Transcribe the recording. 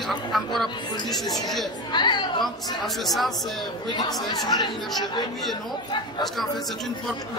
Encore approfondir ce sujet. Donc, en ce sens, vous pouvez dire que c'est un sujet inachevé, oui et non, parce qu'en fait, c'est une porte.